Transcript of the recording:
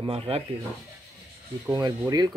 Más rápido. Y con el buril.